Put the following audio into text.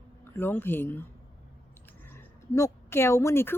ร้องเพลง นกแก้วมื้อนี้คือ